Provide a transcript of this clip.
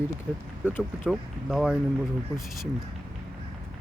이렇게 뾰족뾰족 나와 있는 모습을 볼 수 있습니다.